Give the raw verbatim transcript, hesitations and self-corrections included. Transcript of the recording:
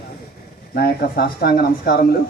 నా యొక్క సాష్టాంగ నమస్కారములు.